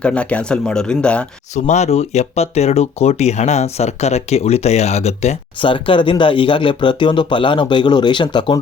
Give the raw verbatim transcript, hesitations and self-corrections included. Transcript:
ಕಾರ್ಡ್ನ ಕ್ಯಾನ್ಸಲ್ ಮಾಡೋದ್ರಿಂದ ಸುಮಾರು ಎಪ್ಪತ್ತೆರಡು ಕೋಟಿ ಹಣ ಸರ್ಕಾರಕ್ಕೆ ಉಳಿತಾಯ ಆಗುತ್ತೆ. ಸರ್ಕಾರದಿಂದ ಈಗಾಗಲೇ ಪ್ರತಿಯೊಂದು ಫಲಾನುಭವಿಗಳು ರೇಷನ್ ತಗೊಂಡ್ರು.